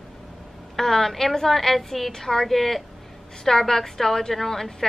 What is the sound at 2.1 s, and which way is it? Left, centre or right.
Speech, centre.